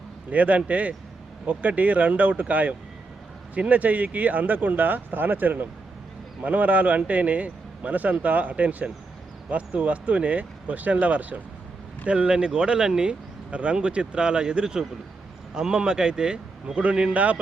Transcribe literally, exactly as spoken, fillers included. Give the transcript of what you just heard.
లేదంటే ఒక్కటి రెండౌట్ ఖాయం. చిన్న చెయ్యికి అందకుండా స్థానచలనం. మనవరాలు అంటేనే మనసంతా అటెన్షన్. వస్తూ వస్తూనే క్వశ్చన్ల వర్షం. తెల్లని గోడలన్నీ రంగు చిత్రాల ఎదురుచూపులు. అమ్మమ్మకైతే ముకుడు నిండా.